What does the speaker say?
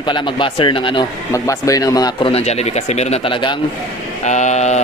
Pala magbusser ng ano, magbus boy ng mga crew ng Jollibee kasi meron na talagang